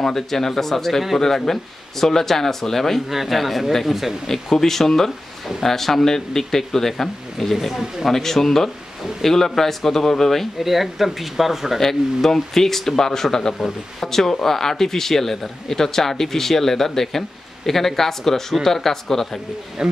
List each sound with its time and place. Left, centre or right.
0.0 s speech: centre
3.1 s speech: centre
4.3 s speech: centre
7.5 s speech: centre
8.1 s speech: centre
10.6 s speech: centre
11.8 s speech: centre
19.8 s speech: right